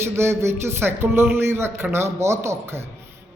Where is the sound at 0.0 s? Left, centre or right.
Right.